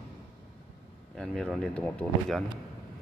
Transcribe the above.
Yan, meron din tumutulo dyan.